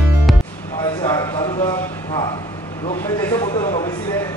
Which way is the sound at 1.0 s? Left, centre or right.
Centre.